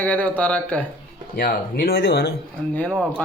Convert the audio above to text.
ತರಕ್ಕ. ಯಾವ್ದು ನೀನು ಓದಿವನ? ನೀನು.